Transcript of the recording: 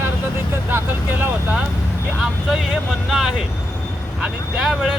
अर्ज देखील दाखल केला होता की आमचंही हे म्हणणं आहे आणि त्यावेळेला.